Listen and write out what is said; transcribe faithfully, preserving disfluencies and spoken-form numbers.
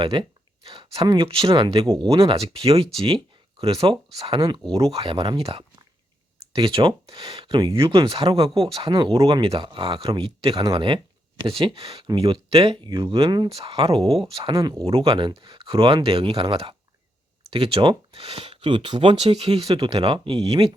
돼? 삼, 육, 칠은 안 되고 오는 아직 비어있지. 그래서 사는 오로 가야만 합니다. 되겠죠? 그럼 육은 사로 가고 사는 오로 갑니다. 아, 그럼 이때 가능하네. 됐지? 그럼 요때 육은 사로, 사는 오로 가는 그러한 대응이 가능하다. 되겠죠? 그리고 두 번째 케이스도 되나? 이미.